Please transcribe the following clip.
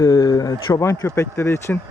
Çoban köpekleri için.